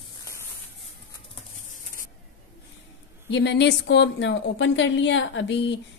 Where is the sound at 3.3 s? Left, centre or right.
Left.